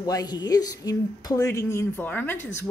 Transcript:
The way he is, in polluting the environment as well.